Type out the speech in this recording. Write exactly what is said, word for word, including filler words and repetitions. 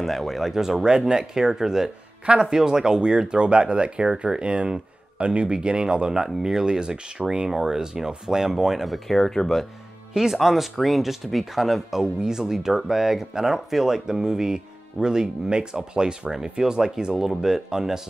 That way. Like there's a redneck character that kind of feels like a weird throwback to that character in A New Beginning, although not nearly as extreme or as, you know, flamboyant of a character, but he's on the screen just to be kind of a weaselly dirtbag, and I don't feel like the movie really makes a place for him. It feels like he's a little bit unnecessary.